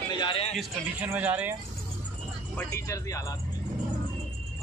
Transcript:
जा रहे हैं। किस कंडीशन में जा रहे हैं? फटीचर सी हालात में।